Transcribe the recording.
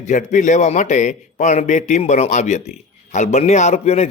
ઝડપી લેવા માટે પણ બે ટીમ બનાવવામાં આવી હતી. હાલ બંને આરોપીઓને